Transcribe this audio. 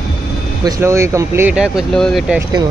कुछ लोगों की कंप्लीट है, कुछ लोगों की टेस्टिंग।